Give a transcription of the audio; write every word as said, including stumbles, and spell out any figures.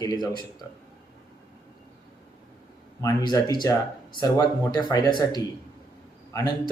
केले जाऊ शकतात. मानवी जातीच्या सर्वात मोठ्या फायद्यासाठी अनंत.